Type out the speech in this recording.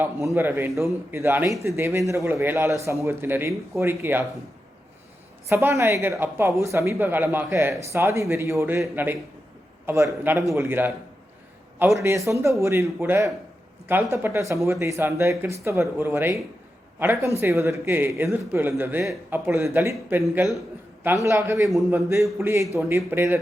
முன்வர வேண்டும். இது அனைத்து தேவேந்திரகுல வேளாளர் சமூகத்தினரின் கோரிக்கையாகும். சபாநாயகர் அப்பாவு சமீப காலமாக சாதி வெறியோடு அவர் நடந்து கொள்கிறார். அவருடைய சொந்த ஊரில் கூட தாழ்த்தப்பட்ட சமூகத்தை சார்ந்த கிறிஸ்தவர் ஒருவரை அடக்கம் செய்வதற்கு எதிர்ப்பு எழுந்தது. அப்பொழுது தலித் பெண்கள் தாங்களாகவே முன்வந்து குழியை தோண்டி பிரேத.